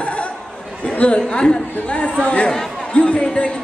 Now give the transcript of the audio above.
Look, I got the last song. Yeah. You can't take.